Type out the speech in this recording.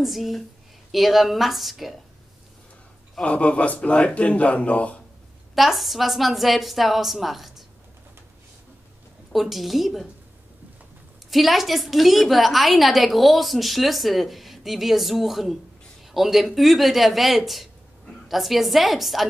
Sie Ihre Maske. Aber was bleibt denn dann noch? Das, was man selbst daraus macht. Und die Liebe. Vielleicht ist Liebe einer der großen Schlüssel, die wir suchen, um dem Übel der Welt, das wir selbst an